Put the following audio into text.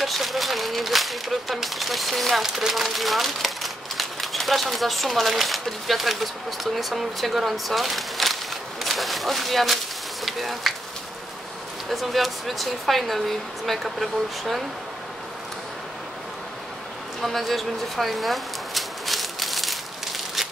Pierwsze wrażenie, nigdy z tymi produktami styczności nie miałam, które zamówiłam. Przepraszam za szum, ale musi chodzić wiatrak, bo jest po prostu niesamowicie gorąco. Więc tak, odwijamy sobie. Ja zamówiłam sobie cień Finally z Makeup Revolution. Mam nadzieję, że będzie fajny.